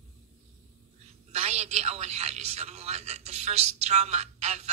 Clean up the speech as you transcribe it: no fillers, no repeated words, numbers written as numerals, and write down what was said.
هي دي أول حاجة يسموها the first trauma ever.